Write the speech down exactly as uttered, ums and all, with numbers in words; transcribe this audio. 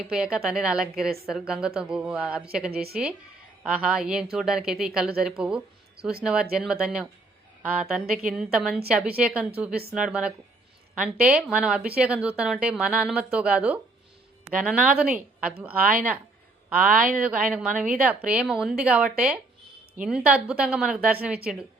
అయిపోయాక తండ్రిని అలంకరిస్తారు గంగతో అభిషేకం చేసి. ఆహా, ఏం చూడడానికైతే ఈ కళ్ళు సరిపోవు. చూసిన వారి జన్మ ధన్యం. ఆ తండ్రికి ఇంత మంచి అభిషేకం చూపిస్తున్నాడు మనకు. అంటే మనం అభిషేకం చూస్తున్నాం అంటే మన అనుమతితో కాదు, గణనాథుని అభి ఆయన ఆయన ఆయన మన మీద ప్రేమ ఉంది కాబట్టే ఇంత అద్భుతంగా మనకు దర్శనం ఇచ్చిండు.